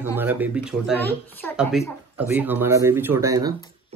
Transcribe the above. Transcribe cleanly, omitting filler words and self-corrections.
हमारा बेबी छोटा है ना, अभी हमारा बेबी छोटा है ना।